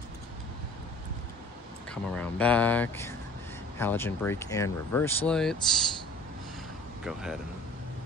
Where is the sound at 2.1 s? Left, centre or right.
Centre.